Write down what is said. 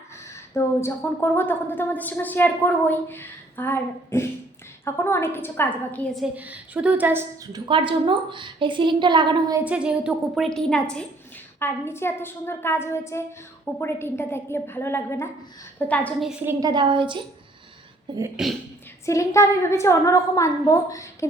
তো যখন করব তখন তো তোমাদের সঙ্গে শেয়ার করবোই। আর এখনও অনেক কিছু কাজ বাকি আছে, শুধু জাস্ট ঢোকার জন্য এই সিলিংটা লাগানো হয়েছে, যেহেতু উপরে টিন আছে আর নিচে এত সুন্দর কাজ হয়েছে, উপরে টিনটা দেখলে ভালো লাগবে না, তো তার জন্য এই সিলিংটা দেওয়া হয়েছে। সিলিংটা আমি ভেবেছি অন্যরকম আনবো, কিন্তু।